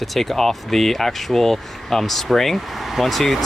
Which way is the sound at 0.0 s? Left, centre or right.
Centre.